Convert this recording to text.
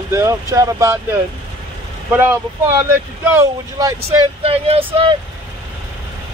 There, chat about nothing. But before I let you go, would you like to say anything else, sir?